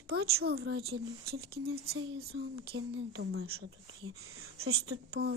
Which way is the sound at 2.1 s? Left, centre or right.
Right.